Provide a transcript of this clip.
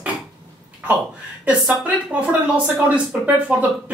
How? A separate profit and loss account is prepared for the